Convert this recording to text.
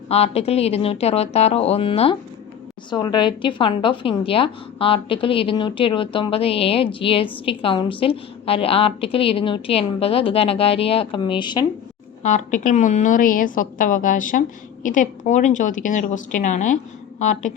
Article 266(1) Solidarity Fund of India. Article 279A GST Council. Article 280 ധനകാര്യ commission. Article 300A സ്വത്തവകാശം. ഇതെപ്പോഴും ചോദിക്കുന്ന ഒരു ക്വസ്റ്റ്യനാണ്. ആർട്ടിക്കിൾ.